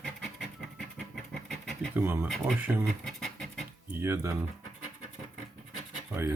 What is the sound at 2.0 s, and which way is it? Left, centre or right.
Speech, centre.